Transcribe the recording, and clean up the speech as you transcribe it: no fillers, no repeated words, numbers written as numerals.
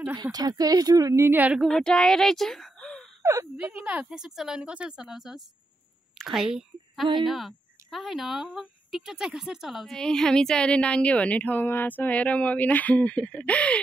ठ्याक्कै ठुलो निनीहरूकोबाट आइरहेछ। बिबिना फेसबुक चलाउने कसरी चलाउँछस्? खै थाहा छैन, थाहा छैन। टिकटक चाहिँ कसरी चलाउँछ? हामी चाहिँ अहिले नाङ्गे भन्ने ठाउँमा छौँ। हेर म बिना।